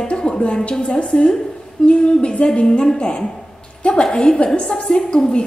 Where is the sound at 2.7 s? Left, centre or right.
Left.